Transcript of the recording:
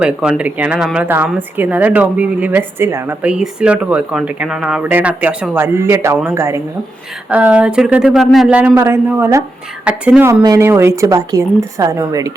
പോയിക്കൊണ്ടിരിക്കുകയാണ്. നമ്മൾ താമസിക്കുന്നത് ഡോംബിവില്ലി വെസ്റ്റിലാണ്. അപ്പോൾ ഈസ്റ്റിലോട്ട് പോയിക്കൊണ്ടിരിക്കുകയാണ്. അവിടെയാണ് അത്യാവശ്യം വലിയ ടൗണും കാര്യങ്ങളും. ചുരുക്കത്തിൽ പറഞ്ഞാൽ എല്ലാവരും പറയുന്ന പോലെ അച്ഛനും അമ്മേനെയും ഒഴിച്ച് ബാക്കി എന്ത് സാധനവും മേടിക്കും.